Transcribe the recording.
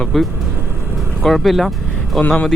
തണുപ്പ്. കുഴപ്പമില്ല. ഒന്നാമത്.